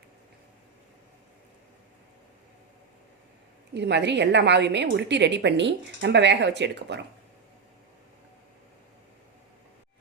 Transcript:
இது மாதிரி எல்லா மாவையுமே உருட்டி ரெடி பண்ணி நம்ம வேக வச்சு எடுக்க போகிறோம்.